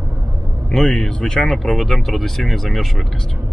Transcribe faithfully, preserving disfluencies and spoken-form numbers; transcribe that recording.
Ну і, звичайно, проведемо традиційний замір швидкості.